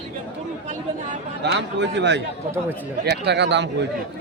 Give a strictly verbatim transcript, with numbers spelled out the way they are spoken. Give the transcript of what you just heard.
দাম কইছি ভাই। কত বলছিলেন? এক টাকা দাম কইছি।